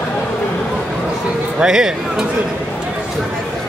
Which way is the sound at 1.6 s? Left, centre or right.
Centre.